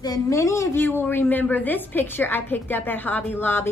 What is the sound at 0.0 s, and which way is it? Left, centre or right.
A woman's voice, centre.